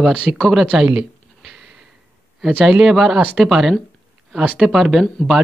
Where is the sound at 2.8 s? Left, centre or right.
Centre.